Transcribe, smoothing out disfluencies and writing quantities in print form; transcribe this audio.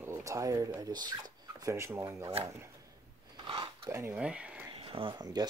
A little tired. I just finished mowing the lawn. But anyway, I'm guessing.